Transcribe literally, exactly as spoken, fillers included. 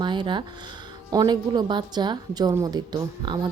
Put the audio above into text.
মায়েরা অনেকগুলো বাচ্চা জন্ম দিত। আমাদের।